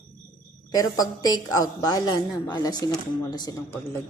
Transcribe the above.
Pero pag take out, bahala na. Bahala sila kung wala silang paglagyan.